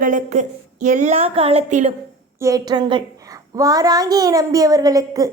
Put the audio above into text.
எல்லா காலத்திலும் ஏற்றங்கள். வாராகியை நம்பியவர்களுக்கு.